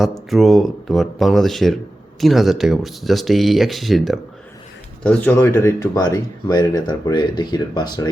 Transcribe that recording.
মাত্র তোমার বাংলাদেশের 3000 টাকা পড়ছে, জাস্ট এই এক শিশির দাম। তাহলে চলো এটার একটু মারি, মাইরে নিয়ে তারপরে দেখি এটার বাসটা।